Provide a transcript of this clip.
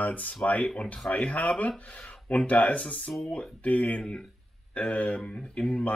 2 und 3 habe. Und da ist es so, in